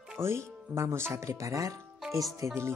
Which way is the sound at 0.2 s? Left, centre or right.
Right.